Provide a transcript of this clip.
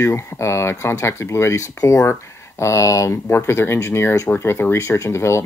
Contacted Bluetti support, worked with their engineers, worked with their research and development.